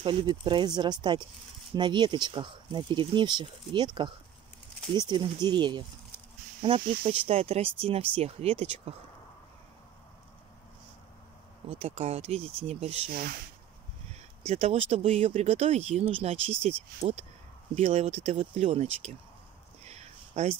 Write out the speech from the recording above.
Любит произрастать на веточках, на перегнивших ветках лиственных деревьев. Она предпочитает расти на всех веточках. Вот такая вот, видите, небольшая. Для того, чтобы ее приготовить, ее нужно очистить от белой вот этой вот пленочки. А